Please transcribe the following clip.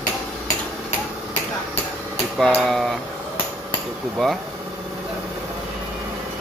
Pipa untuk kubah.